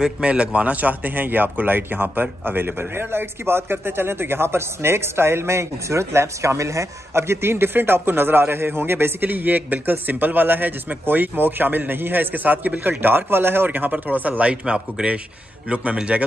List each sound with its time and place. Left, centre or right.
0.0 s a man's voice: centre